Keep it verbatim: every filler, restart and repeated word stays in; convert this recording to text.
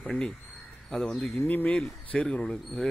பண்ணி அதை வந்து இனிமேல் சேர்கிறவர்களுக்கு.